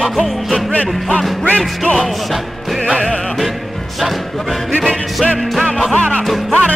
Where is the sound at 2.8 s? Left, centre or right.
Left.